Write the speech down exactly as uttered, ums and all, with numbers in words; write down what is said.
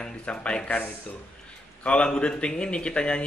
Disampaikan itu. Kalau lagu Denting ini kita nyanyi.